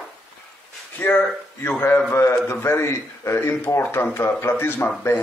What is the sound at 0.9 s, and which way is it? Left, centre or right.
A man's voice, left.